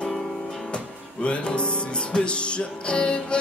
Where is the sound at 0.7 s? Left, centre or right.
Left.